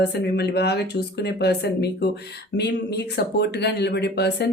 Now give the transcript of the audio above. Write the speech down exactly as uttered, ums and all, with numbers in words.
Person, మిమ్మల్ని బాగా చూసుకునే పర్సన్, మీకు మీ మీకు సపోర్ట్గా నిలబడే పర్సన్.